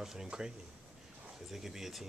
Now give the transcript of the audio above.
Confident Creighton, because they could be a team.